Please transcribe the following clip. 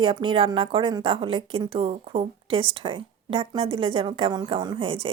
আপনি রান্না করেন তাহলে কিন্তু খুব টেস্ট হয়, ঢাকনা দিলে যেন কেমন কেমন হয়ে যায়।